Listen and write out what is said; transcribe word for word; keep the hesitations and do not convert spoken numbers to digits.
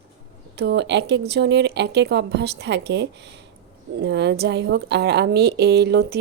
তো এক একজনের এক এক অভ্যাস থাকে। যাই হোক, আর আমি এই লতি।